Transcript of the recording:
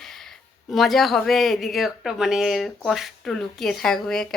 মজা হবে, এদিকে একটা মানে কষ্ট লুকিয়ে থাকবে।